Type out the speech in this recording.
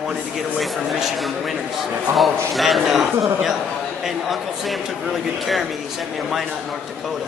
Wanted to get away from Michigan winters. Oh, sure. And yeah, and Uncle Sam took really good care of me. He sent me to Minot, North Dakota.